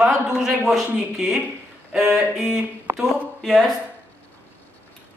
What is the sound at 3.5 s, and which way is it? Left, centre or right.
Speech, centre.